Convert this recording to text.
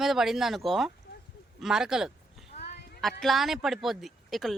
మీద పడింది అనుకో మరకలు అట్లానే పడిపోద్ది. ఇక.